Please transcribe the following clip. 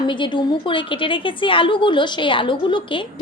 আমি যে ডুমু করে কেটে রেখেছি আলুগুলো, সেই আলুগুলোকে।